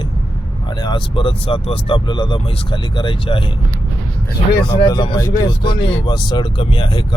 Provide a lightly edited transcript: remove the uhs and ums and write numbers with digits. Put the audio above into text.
आणि आज परत 7 वाजता आपल्याला आता म्हैस खाली करायची आहे. जेणेकरून आपल्याला माहिती होतं की बाबा सड कमी आहे का.